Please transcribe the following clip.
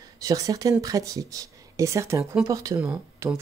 sur certaines pratiques et certains comportements dont